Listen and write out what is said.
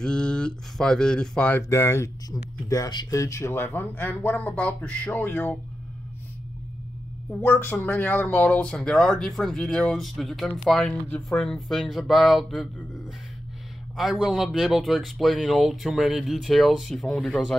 V585-H11, and what I'm about to show you works on many other models, and there are different videos that you can find different things about. I will not be able to explain it all too many details, if only because